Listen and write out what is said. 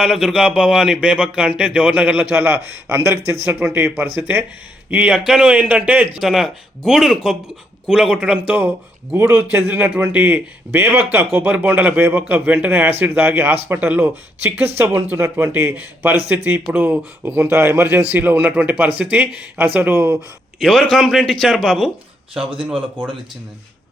దుర్గా భవాని బేబక్క అంటే జవహర్ నగర్లో చాలా అందరికీ తెలిసినటువంటి పరిస్థితే. ఈ అక్కను ఏంటంటే తన గూడును కూలగొట్టడంతో గూడు చెదిరినటువంటి బేబక్క, కొబ్బరి బొండల బేబక్క వెంటనే యాసిడ్ దాగి హాస్పిటల్లో చికిత్స పొందుతున్నటువంటి పరిస్థితి. ఇప్పుడు కొంత ఎమర్జెన్సీలో ఉన్నటువంటి పరిస్థితి. అసలు ఎవరు కంప్లైంట్ ఇచ్చారు బాబు? షాబుద్దీన్ వాళ్ళ కోడలు ఇచ్చిందండి.